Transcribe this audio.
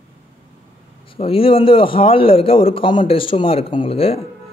So இது வந்து ஹாலில் இருக்க ஒரு காமன் ரெஸ்ட் ரூமாக இருக்குது உங்களுக்கு.